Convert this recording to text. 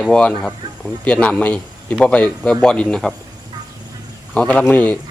บ่อนะครับ ผมเปลี่ยนน้ำใหม่ที่บ่ไปบ่อดินนะครับ เอาสำหรับมื้อนี้